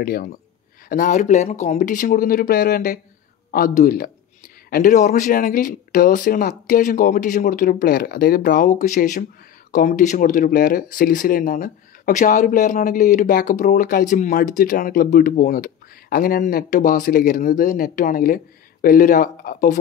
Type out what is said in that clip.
റെഡിയാവുന്നത്. എന്നാൽ ആ ഒരു പ്ലെയറിന് കോമ്പറ്റീഷൻ കൊടുക്കുന്ന ഒരു പ്ലെയർ വേണ്ടേ? അതുമില്ല. എന്റെ ഒരു ഓർമ്മ ശരിയാണെങ്കിൽ ടേഴ്സിന് അത്യാവശ്യം കോമ്പറ്റീഷൻ കൊടുത്തൊരു പ്ലെയർ, അതായത് ബ്രാവോക്ക് ശേഷം കോമ്പറ്റീഷൻ കൊടുത്തൊരു പ്ലെയർ സെലിസില എന്നാണ്. പക്ഷേ ആ ഒരു പ്ലെയറിനാണെങ്കിൽ ഈ ഒരു ബാക്കപ്പ് റോൾ കളിച്ച് മടുത്തിട്ടാണ് ക്ലബ്ബ് വിട്ട് പോകുന്നത്. അങ്ങനെയാണ് നെറ്റോ ബാസിലേക്ക് വരുന്നത്. നെറ്റോ ആണെങ്കിൽ വലിയൊരു